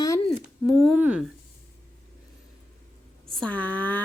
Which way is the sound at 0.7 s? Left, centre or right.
Centre.